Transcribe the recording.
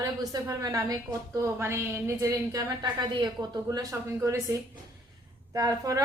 বুঝতে পারবেন আমি কত মানে নিজের ইনকামের টাকা দিয়ে কতগুলো শপিং করেছি। তারপরে।